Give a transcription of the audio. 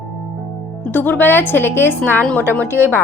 দুপুরবেলা ছেলেকে স্নান মোটামুটি ওই